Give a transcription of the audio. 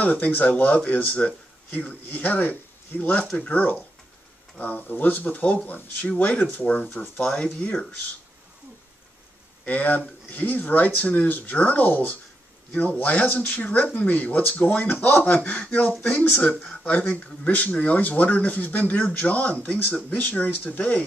Of the things I love is that he left a girl, Elizabeth Hoagland. She waited for him for 5 years. And he writes in his journals, you know, why hasn't she written me? What's going on? You know, things that I think missionary, you know, he's wondering if he's been Dear John, things that missionaries today